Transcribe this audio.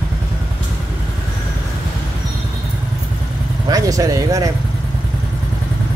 Máy như xe điện đó anh em.